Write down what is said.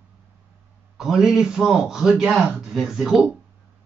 Quand l'éléphant regarde vers 0,